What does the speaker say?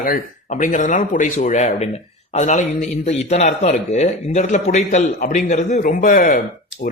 அப்படிங்கிறதுனால புடைசூழ அப்படின்னு. அதனால இந்த இத்தனை அர்த்தம் இருக்கு. இந்த இடத்துல புடைத்தல் அப்படிங்கிறது ரொம்ப ஒரு